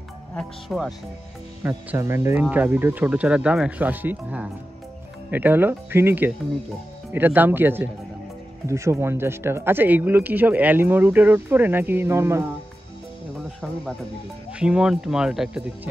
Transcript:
180। আচ্ছা, ম্যান্ডারিন ট্রাভিডো ছোট চারার দাম 180। হ্যাঁ। এটা হলো ফিনিকে। ফিনিকে। এটার দাম কি আছে? 250 টাকা। আচ্ছা, এগুলো কি সব অ্যালিমো রুটের উপরে নাকি নর্মাল? এগুলো সবই বাতাবি। ফ্রিমন্ট মালটা একটা দেখছি।